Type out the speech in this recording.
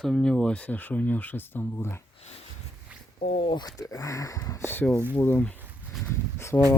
Сумнівався, що в нього щось там буде. Ох ти. Все, будемо.